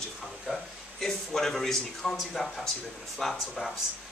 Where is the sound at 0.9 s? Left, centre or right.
Centre.